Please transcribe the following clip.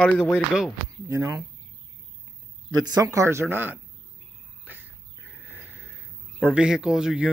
Probably the way to go, you know. But some cars are not. Or vehicles or